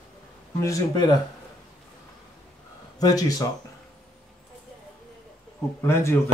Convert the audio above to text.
I'm using a bit of veggie salt. Put plenty of